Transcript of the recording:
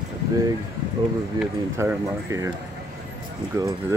A big overview of the entire market here. We'll go over this.